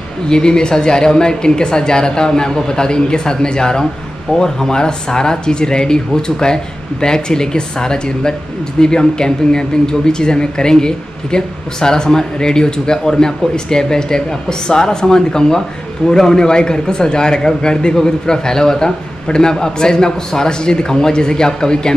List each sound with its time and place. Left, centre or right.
0.3 s speech: centre